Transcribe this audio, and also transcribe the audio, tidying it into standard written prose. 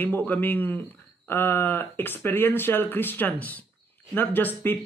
Mahimo kaming experiential Christians, not just people.